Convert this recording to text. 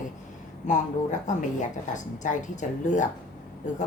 มองดูแล้วก็ไม่อยากจะตัดสินใจที่จะเลือก หรือก็